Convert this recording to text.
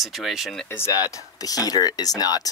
Situation is that the heater is not